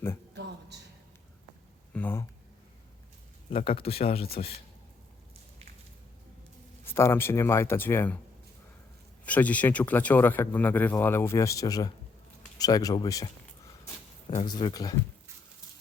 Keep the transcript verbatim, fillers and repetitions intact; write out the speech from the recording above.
God. No. Dla kaktusiarzy coś. Staram się nie majtać, wiem. W sześćdziesięciu klaciorach jakbym nagrywał, ale uwierzcie, że przegrzałby się. Jak zwykle.